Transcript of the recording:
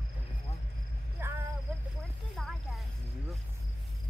Yeah, when did I get?